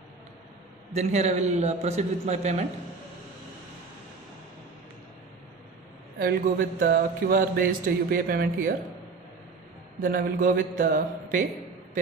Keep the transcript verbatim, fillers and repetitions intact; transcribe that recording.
Then here I will uh, proceed with my payment. I will go with uh, Q R based U P I payment here. Then I will go with uh, pay.